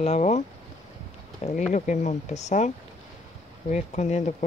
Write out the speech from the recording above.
Labor, el hilo que hemos empezado, lo voy escondiendo por